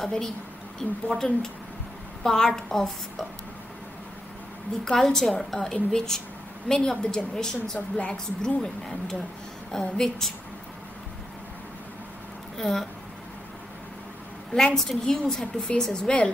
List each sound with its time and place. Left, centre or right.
0.0 s a woman's voice: centre
4.8 s a woman's voice: centre
12.5 s speech: centre
14.5 s a woman's voice: centre